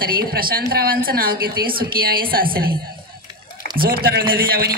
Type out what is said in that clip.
तरी प्रशांतरावांचं नाव घेते, सुखी आहे सासरी. जोरदार या वहिनी.